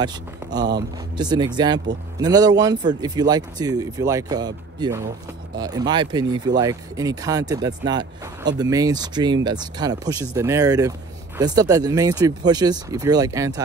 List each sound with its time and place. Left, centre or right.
0.0 s speech: centre